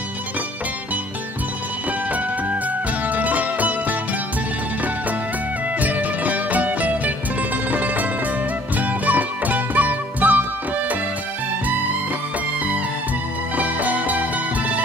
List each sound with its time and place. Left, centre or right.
3.1 s music: right
5.8 s music: right
13.6 s music: right